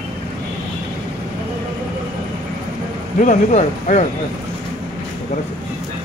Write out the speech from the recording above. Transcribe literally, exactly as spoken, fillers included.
Newton, Newton, ayo, ayo, ayo.